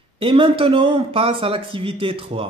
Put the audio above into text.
Et maintenant, on passe à l'activité 3.